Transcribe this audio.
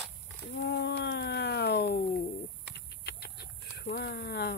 Wow. Wow.